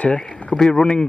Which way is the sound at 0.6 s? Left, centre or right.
Centre.